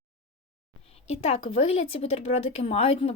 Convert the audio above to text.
І так, вигляд ці бутербродики мають.